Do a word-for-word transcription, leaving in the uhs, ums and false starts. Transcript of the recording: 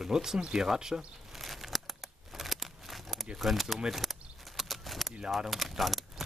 Benutzen, die Ratsche. Und ihr könnt somit die Ladung dann